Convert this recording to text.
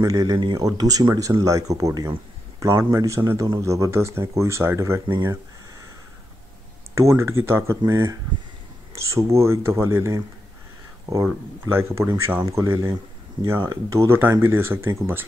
में ले लेनी है। और दूसरी medicine lycopodium, plant medicine है, दोनों ज़बरदस्त हैं, कोई साइड इफ़ेक्ट नहीं है। 200 की ताकत में सुबह एक दफ़ा ले लें और लाइकोपोडियम शाम को ले लें, या दो दो टाइम भी ले सकते हैं, कोई मसला।